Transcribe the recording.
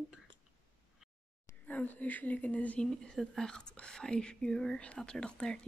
Nou, zoals jullie kunnen zien is het echt 5 uur, zaterdag 13.